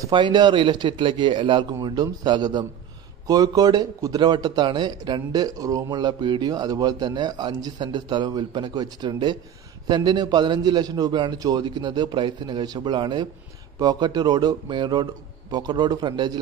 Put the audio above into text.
Find real എസ്റ്റേറ്റിലേക്ക് എല്ലാവർക്കും വീണ്ടും സ്വാഗതം. കോഴിക്കോട് കുതിരവട്ടത്താണ് 2 റൂമുള്ള പീടിയും അതുപോലെ തന്നെ 5 സെന്റ് സ്ഥലവും വിൽപ്പനയ്ക്ക് വെച്ചിട്ടുണ്ട്. സെന്റിന് 15 ലക്ഷം രൂപയാണ് ചോദിക്കുന്നത്. പ്രൈസ് നെഗോഷ്യബിൾ ആണ്. Pocket road, main road, pocket road frontage.